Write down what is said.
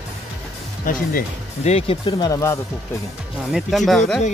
Mana shunday. Bunday kelib turib, mana bu yerda to'xtagan. Ha, metdan bag'da.